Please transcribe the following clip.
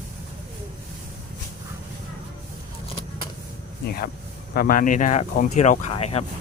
นี่ครับ ประมาณนี้นะฮะของที่เราขายครับ